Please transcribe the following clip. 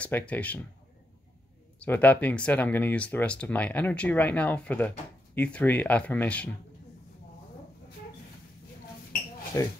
Expectation. So with that being said, I'm going to use the rest of my energy right now for the E3 affirmation. Okay.